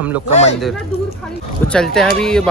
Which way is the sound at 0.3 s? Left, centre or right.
Left.